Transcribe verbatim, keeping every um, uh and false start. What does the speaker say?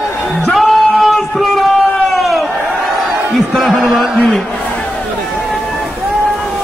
जय श्री राम। इस तरह हनुमान जी।